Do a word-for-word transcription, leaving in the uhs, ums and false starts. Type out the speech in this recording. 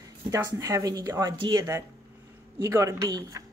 He doesn't have any idea that you got to be.